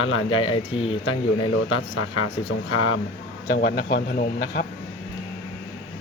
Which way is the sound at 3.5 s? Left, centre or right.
Left.